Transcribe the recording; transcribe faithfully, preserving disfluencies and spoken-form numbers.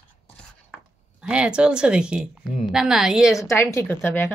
হ্যাঁ চলছে দেখি। না না ইয়ে টাইম ঠিক করতে হবে এখন।